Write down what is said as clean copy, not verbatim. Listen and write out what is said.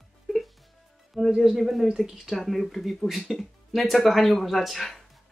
Mam nadzieję, że nie będę mieć takich czarnych brwi później. No i co, kochani, uważacie?